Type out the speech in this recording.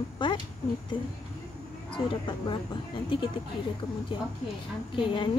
4 meter. So dapat berapa? Nanti kita kira kemudian. Okey, yang ni.